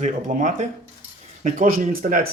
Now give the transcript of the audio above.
Обламати. На кожній інсталяції.